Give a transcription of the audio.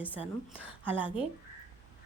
చేశాను. అలాగే.